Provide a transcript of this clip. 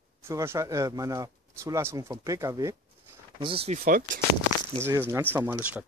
Führerschein, meiner Zulassung vom PKW. Das ist wie folgt. Das ist hier ein ganz normales Stativ.